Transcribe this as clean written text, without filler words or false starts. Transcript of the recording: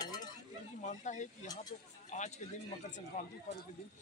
क्योंकि मानता है कि यहाँ पे आज के दिन मकर संक्रांति पर्व के दिन।